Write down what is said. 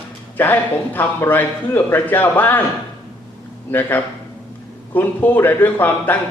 จะให้ผมทำอะไรเพื่อพระเจ้าบ้าง นะครับ คุณพูดด้วยความตั้ง